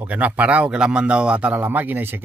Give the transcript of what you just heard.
O que no has parado, que la has mandado a atar a la máquina y se